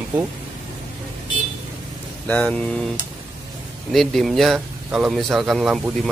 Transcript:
Lampu. Dan ini dimnya kalau misalkan lampu.